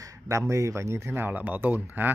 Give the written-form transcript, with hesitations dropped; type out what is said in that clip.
đam mê và như thế nào là bảo tồn ha.